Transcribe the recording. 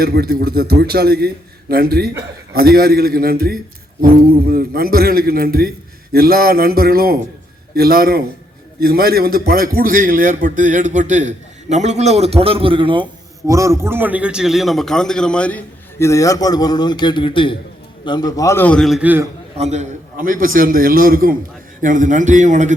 ஏற்படுத்தி கொடுத்த தொழிற்சாலைக்கு நன்றி, அதிகாரிகளுக்கு நன்றி, நண்பர்களுக்கு நன்றி. எல்லா நண்பர்களும் எல்லாரும் இது மாதிரி வந்து பல கூடுகைகள் ஏற்பட்டு நம்மளுக்குள்ள ஒரு தொடர்பு இருக்கணும். ஒரு ஒரு குடும்ப நிகழ்ச்சிகளையும் நம்ம கலந்துக்கிற மாதிரி இதை ஏற்பாடு பண்ணணும்னு கேட்டுக்கிட்டு நண்பர் பாலு அவர்களுக்கு அந்த அமைப்பை சேர்ந்த எல்லோருக்கும் எனது நன்றியும் வணக்கம்.